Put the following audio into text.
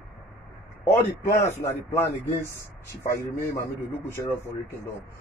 All the plans una dey plan against Chief Ayirimi Mamido Olugbotsere of Warri Kingdom.